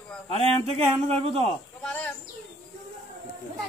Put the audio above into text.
আরে এন থেকে হেন যাইবো তো।